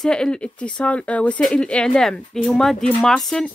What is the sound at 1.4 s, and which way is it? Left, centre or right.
Speech, centre.